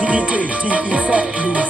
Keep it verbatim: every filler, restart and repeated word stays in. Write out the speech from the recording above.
D J T E Fat.